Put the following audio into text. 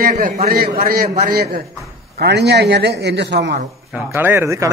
പറഞ്ഞേക്ക്, കളഞ്ഞു കഴിഞ്ഞാൽ എന്റെ സ്വഭാവം മാറും. കളയരുത്.